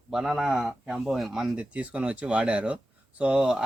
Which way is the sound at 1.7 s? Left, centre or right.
Centre.